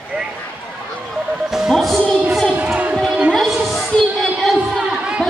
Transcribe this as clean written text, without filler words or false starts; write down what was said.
Wat zie je bij de meisjes 10 en 11 jaar. Bij